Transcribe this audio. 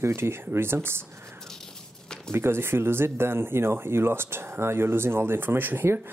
Security reasons, because if you lose it, then you know you lost, you're losing all the information here.